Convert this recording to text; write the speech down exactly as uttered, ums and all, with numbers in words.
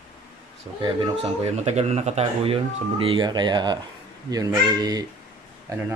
So kaya binuksan ko yun. Matagal na nakatago yun sa bodega, kaya yun may ano na.